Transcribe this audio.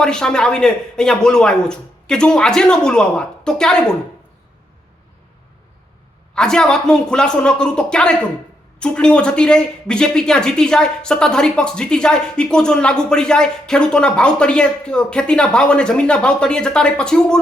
તમારી સામે આવીને અહીંયા બોલવા આવ્યો છું કે જો હું આજે ન બોલું આ વાત તો ક્યારે બોલું? આજે આ વાતનો હું ખુલાસો ન કરું તો ક્યારે કરું? ચૂંટણીઓ જતી રહે, બીજેપી ત્યાં જીતી જાય, સત્તાધારી પક્ષ જીતી જાય, ઇકોઝોન લાગુ પડી જાય, ખેડૂતોના ભાવ તળિયે, ખેતીના ભાવ અને જમીનના ભાવ તળિયે જતા રહે, પછી હું બોલું?